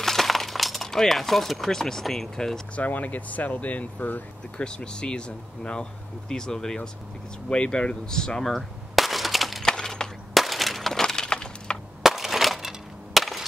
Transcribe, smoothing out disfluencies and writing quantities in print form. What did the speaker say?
Oh yeah, it's also Christmas themed because I want to get settled in for the Christmas season, with these little videos. I think it's way better than summer.